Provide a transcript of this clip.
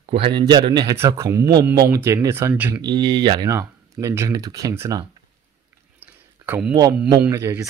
Kuv hais ncaj rau nej hais txog khoom muaj moo ces nej txhob ntseeg ib yam li no, nej ntseeg nej tus kheej xwb no. Khoom muaj moo no ces tsis